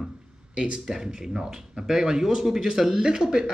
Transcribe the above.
It's definitely not. Now, bear in mind, yours will be just a little bit